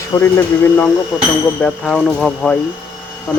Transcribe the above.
শরীরে বিভিন্ন অঙ্গ প্রত্যঙ্গ ব্যথা অনুভব হয়।